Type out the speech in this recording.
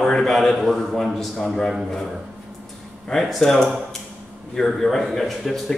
Worried about it, ordered one, just gone driving, whatever. All right, so you're right, you got your dipstick.